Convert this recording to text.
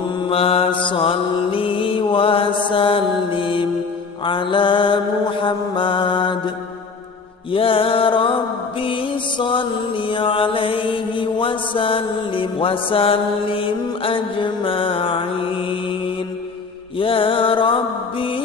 Salli wa sallim ala Muhammad. Ya Rabbi salli alaihi wa sallim أجمعين. يا ربي.